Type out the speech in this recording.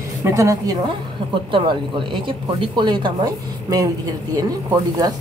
මෙතන තියෙනවා කොත්තමල්ලි කොළ. ඒකේ පොඩි කොළේ තමයි මේ විදිහට තියෙන්නේ. පොඩි ගස්.